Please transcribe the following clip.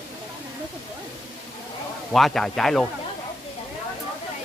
Quá trời trái luôn.